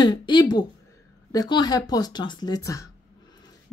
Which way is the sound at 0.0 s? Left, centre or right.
Centre.